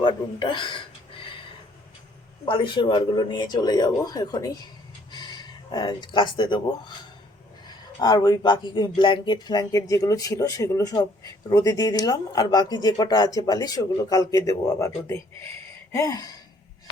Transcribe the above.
রুমটা বালিশের বারগুলো নিয়ে চলে যাব এখনই, কাচতে দেবো। আর ওই বাকি ব্ল্যাঙ্কেট ফ্ল্যাঙ্কেট যেগুলো ছিল সেগুলো সব রোদে দিয়ে দিলাম। আর বাকি যে কটা আছে বালিশ ওগুলো কালকে দেবো আবার রোদে। হ্যাঁ।